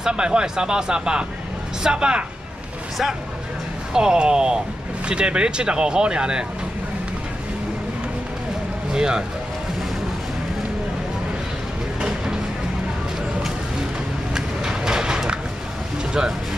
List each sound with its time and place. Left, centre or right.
0.0 s speech: right
3.9 s speech: centre
8.9 s speech: centre
14.3 s vehicle: centre
16.1 s speech: centre